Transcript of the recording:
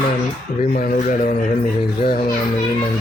વિમાન ઉડાડવાનું રમી રહી છે. અમે વિમાન.